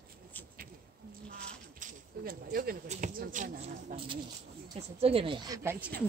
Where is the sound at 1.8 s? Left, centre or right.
Right.